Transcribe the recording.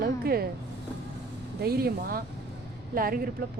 அளவுக்கு தைரியமா இல்லை அருகருப்பில்.